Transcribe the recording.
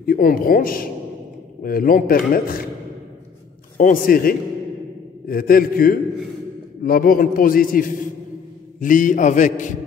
Et on branche l'ampèremètre en série tel que la borne positive liée avec